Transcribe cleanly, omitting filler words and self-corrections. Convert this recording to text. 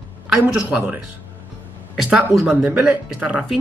Hay muchos jugadores. Está Ousmane Dembélé, está Rafinha.